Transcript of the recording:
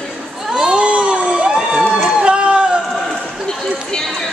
Alexander.